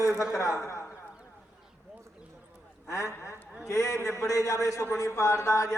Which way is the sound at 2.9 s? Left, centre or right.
Left.